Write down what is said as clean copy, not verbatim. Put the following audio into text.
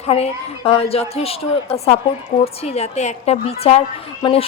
এখানে যথেষ্ট সাপোর্ট করছি যাতে একটা বিচার মানে।